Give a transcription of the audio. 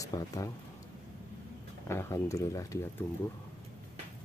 Batang. Alhamdulillah dia tumbuh.